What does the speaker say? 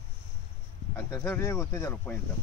Al tercer riego ustedes ya lo pueden tapar.